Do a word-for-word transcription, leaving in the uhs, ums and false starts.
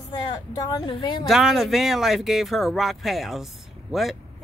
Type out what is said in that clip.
That Don the Van Life. Donna Van Life gave her a rock pals. What?